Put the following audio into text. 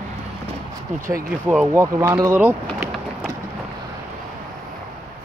We'll take you for a walk around it a little.